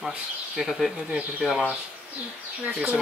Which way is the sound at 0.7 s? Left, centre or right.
Centre.